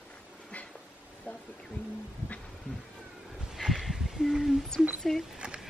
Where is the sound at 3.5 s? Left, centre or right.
Centre.